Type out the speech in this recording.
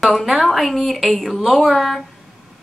So now I need a lower